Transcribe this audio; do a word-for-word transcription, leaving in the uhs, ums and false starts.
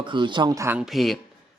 คือช่องทางเพจ